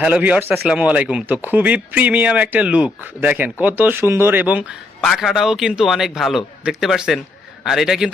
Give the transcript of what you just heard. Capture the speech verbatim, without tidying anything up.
Hello viewers, আসসালামু আলাইকুম। তো খুবই প্রিমিয়াম একটা লুক, দেখেন কত সুন্দর এবং পাখাটাও কিন্তু অনেক ভালো, দেখতে পাচ্ছেন। আর এটা কিন্তু।